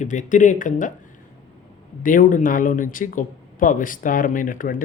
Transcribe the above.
వ్యతిరేకంగా దేవుడు నాలో నుంచి గొప్ప విస్తారమైనటువంటి.